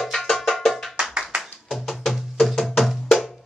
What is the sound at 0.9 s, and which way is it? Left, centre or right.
Clapping, centre.